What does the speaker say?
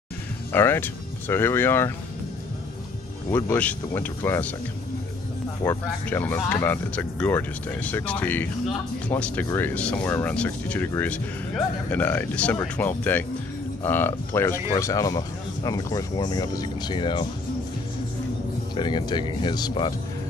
All right, so here we are, Woodbush, the Winter Classic. Four gentlemen have come out. It's a gorgeous day, 60 plus degrees, somewhere around 62 degrees, and a December 12th day. Players, of course, out on the course warming up, as you can see now. Fitting and taking his spot.